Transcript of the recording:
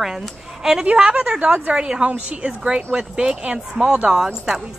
Friends. And if you have other dogs already at home, she is great with big and small dogs that we've